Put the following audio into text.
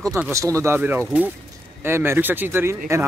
Want we stonden daar weer al goed. En mijn rugzak zit erin. En